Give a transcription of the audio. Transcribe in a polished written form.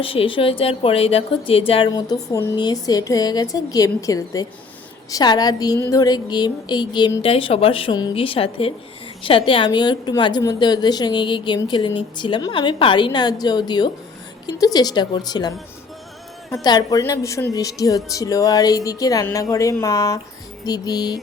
শেষ হয়ে যাওয়ার পরেই দেখো যে যার মতো ফোন নিয়ে সেট হয়ে গেছে গেম খেলতে। সারা দিন ধরে গেম, এই গেমটাই সবার সঙ্গী। সাথে সাথে আমিও একটু মাঝে মধ্যে ওদের সঙ্গে গিয়ে গেম খেলে নিচ্ছিলাম। আমি পারি না যদিও, কিন্তু চেষ্টা করছিলাম। তারপরে না ভীষণ বৃষ্টি হচ্ছিলো, আর এইদিকে রান্নাঘরে মা, দিদি।